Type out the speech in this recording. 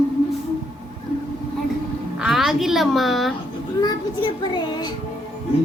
ಆಗಿಲ್ಲಮ್ಮ.